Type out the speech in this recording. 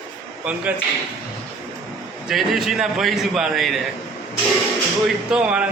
પંકજ જયદીપસિંહના ભાઈ જ ઊભા થઈ રહે. રોહિત તો મારા.